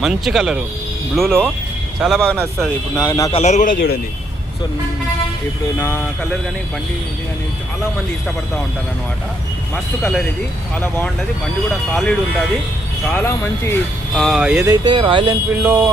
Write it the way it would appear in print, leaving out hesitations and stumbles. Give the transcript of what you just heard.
మంచి కలరు బ్లూలో చాలా బాగా నచ్చుతుంది. ఇప్పుడు నా కలర్ కూడా చూడండి. సో ఇప్పుడు నా కలర్ కానీ బండి ఇది కానీ చాలామంది ఇష్టపడుతూ ఉంటారు అనమాట. మస్తు కలర్ ఇది, చాలా బాగుంటుంది. బండి కూడా సాలిడ్ ఉంటుంది, చాలా మంచి. ఏదైతే రాయల్ ఎన్ఫీల్డ్లో.